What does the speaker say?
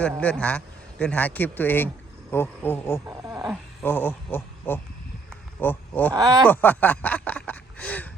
ลื่อนหา เลื่อนหาคลิปตัวเอง โอ้โอ้โอ้ โอ้โอ้โอ้โอ้ โอ้โอ้